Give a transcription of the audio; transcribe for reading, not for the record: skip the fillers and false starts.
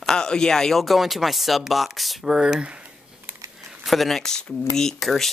Yeah, you'll go into my sub box for the next week or so.